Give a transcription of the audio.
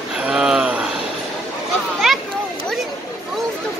If that girl wouldn't move the